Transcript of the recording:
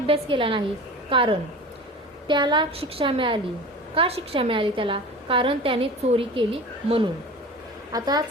अभ्यास केला नाही? कारण त्याला शिक्षा मिळाली. का शिक्षा मिळाली त्याला? कारण त्याने चोरी केली म्हणून. आता.